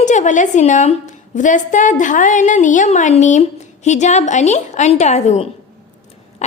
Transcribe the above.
ధరించవలసిన వస్త్రధారణ నియమాన్ని హిజాబ్ అని అంటారు.